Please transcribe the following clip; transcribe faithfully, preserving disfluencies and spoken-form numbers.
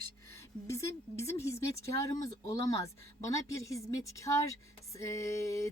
Bizim bizim hizmetkarımız olamaz. Bana bir hizmetkar e,